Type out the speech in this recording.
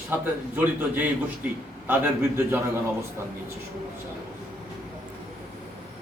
সাথে জড়িত যে গোষ্ঠী, তাদের বিরুদ্ধে জনগণ অবস্থান নিয়েছে শক্তিশালী।